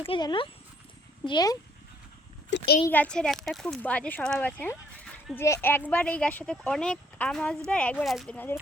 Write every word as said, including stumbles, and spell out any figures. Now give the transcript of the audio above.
থেকে জানো যে এই গাছের একটা খুব বাজে স্বভাব আছে, যে একবার এই গাছটাতে অনেক আম আসবে আর একবার আসবে না।